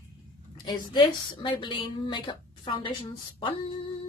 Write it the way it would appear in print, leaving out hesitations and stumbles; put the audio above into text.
Is this Maybelline Makeup Foundation Sponge.